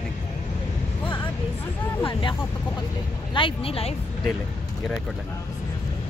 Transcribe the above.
Ano naman, di ako pagkupag live ni live. Dili, gi-record lang ako.